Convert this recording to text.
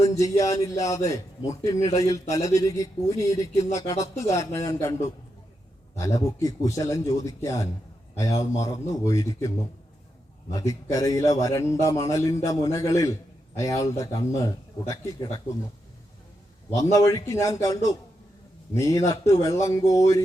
ചെയ്യാനില്ലാതെ മുട്ടിനിടയിൽ തലതിരുകി കൂനിയിരിക്കുന്ന കടത്തുകാരനെ ഞാൻ കണ്ടു. തലപൊക്കി കുശലം ചോദിക്കാൻ അയാൾ മറന്നുപോയിരിക്കുന്നു. നദിക്കരയിലെ വരണ്ട മണലിന്റെ മുനകളിൽ അയാളുടെ കണ്ണ് ഉടക്കിക്കിടക്കുന്നു. വന്ന വഴിക്ക് ഞാൻ കണ്ടു, നീ നട്ട് വെള്ളം കോരി.